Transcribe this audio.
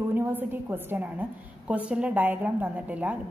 University question ആണ്. ക്വസ്റ്റ്യനിലെ diagram തന്നിട്ടില്ല.